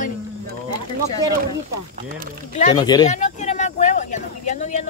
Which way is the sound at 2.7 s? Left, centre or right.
Centre.